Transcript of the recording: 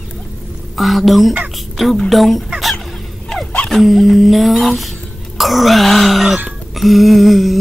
I don't, still don't. No. Crap.